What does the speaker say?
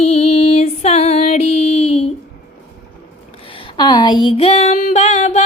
Sari. आई गंबाबाई.